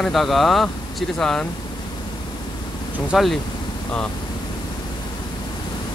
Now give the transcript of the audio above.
에다가 지리산 중산리.